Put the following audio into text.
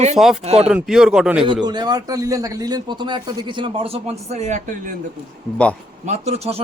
Soft cotton, pure cotton এগুলো। দেখুন, এবার একটা লিলেন দেখেন, লিলেন প্রথমে একটা দেখেছিলাম 1250 এর, একটা লিলেন দেখুন। বাহ, মাত্র 600।